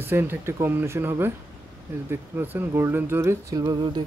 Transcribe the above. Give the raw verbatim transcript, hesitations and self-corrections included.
Recent একটি combination হবে। এই দেখতে পাচ্ছেন গোল্ডেন জরি, সিলভার জরি।